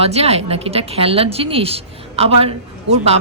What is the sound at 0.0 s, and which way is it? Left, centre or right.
Speech, centre.